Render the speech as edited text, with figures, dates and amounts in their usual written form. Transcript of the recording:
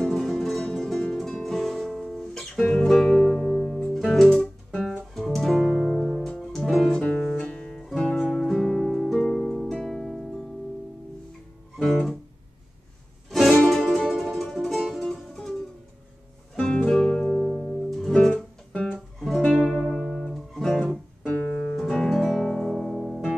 (no speech)